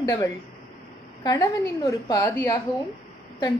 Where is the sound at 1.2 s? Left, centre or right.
Centre.